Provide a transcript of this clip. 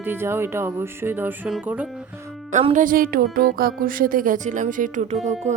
যদি যাও এটা অবশ্যই দর্শন করো। আমরা যেই টোটো কাকুর সাথে গেছিলাম সেই টোটো কাকু।